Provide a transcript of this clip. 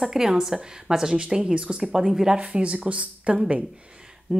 criança, mas a gente tem riscos que podem virar físicos também.